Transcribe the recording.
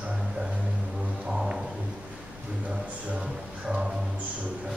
Trying down the road, we got cardinals, so.